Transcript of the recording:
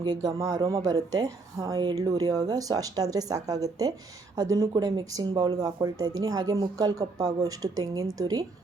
ಘಮ ಅರೋಮ ಬರುತ್ತೆ ಎಳ್ಳು ಹುರಿಯುವಾಗ. ಸೊ ಅಷ್ಟಾದರೆ ಸಾಕಾಗುತ್ತೆ. ಅದನ್ನು ಕೂಡ ಮಿಕ್ಸಿಂಗ್ ಬೌಲ್ಗೆ ಹಾಕ್ಕೊಳ್ತಾ ಇದ್ದೀನಿ. ಹಾಗೆ 3/4 ಕಪ್ ಆಗುವಷ್ಟು ತೆಂಗಿನ ತುರಿ.